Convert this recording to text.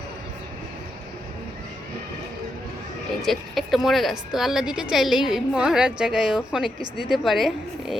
এই যে একটা মরা গাছ, তো আল্লাহ দিতে চাইলেই মরার জায়গায়ও অনেক কিছু দিতে পারে।